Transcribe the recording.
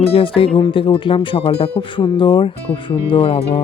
আমি জাস্ট এই ঘুম থেকে উঠলাম। সকালটা খুব সুন্দর, খুব সুন্দর আবহাওয়া।